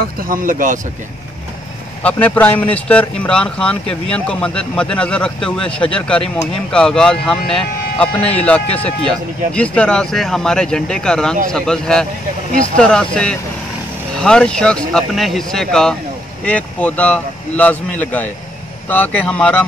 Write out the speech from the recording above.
दरख्त हम लगा सकें। अपने प्राइम मिनिस्टर इमरान खान के विजन को मद्देनज़र रखते हुए शजरकारी मुहिम का आगाज़ हमने अपने इलाके से किया। जिस तरह से हमारे झंडे का रंग सब्ज़ है, इस तरह से हर शख्स अपने हिस्से का एक पौधा लाजमी लगाए ताकि हमारा।